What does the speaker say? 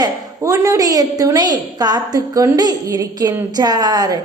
உன்னுடைய துணை காத்து கொண்டு இருக்கின்றார்.